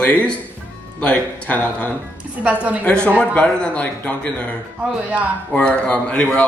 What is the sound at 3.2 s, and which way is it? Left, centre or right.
Speech, left.